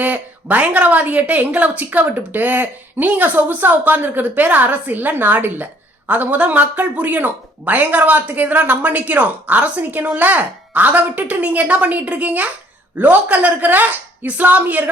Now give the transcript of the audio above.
பயங்கரவாதிகிட்ட எங்களை சிக்க விட்டுவிட்டு நீங்க சொகுசா உட்கார்ந்து இருக்கிறது பேர் அரசு இல்ல, நாடு இல்ல. அதை முதல் மக்கள் புரியணும். பயங்கரவாதத்துக்கு எதிராக நம்ம நிக்கிறோம், அரசு நிக்கணும்ல. அதை விட்டுட்டு நீங்க என்ன பண்ணிட்டு இருக்கீங்க? லோக்கல்ல இருக்கிற இஸ்லாமியர்கள்.